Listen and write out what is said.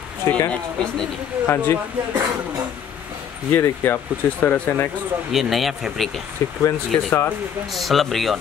ठीक है, next piece देखिए। हाँ जी, ये देखिए आप कुछ इस तरह से। नेक्स्ट, ये नया फैब्रिक है सीक्वेंस के साथ, स्लब रियोन।